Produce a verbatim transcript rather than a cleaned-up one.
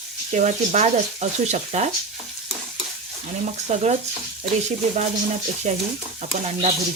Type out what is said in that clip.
तेव्हा ती बाद अस असू शकतात आणि मग सगळंच रेसिपी बाद होण्यापेक्षाही आपण अंडा भुर्जी.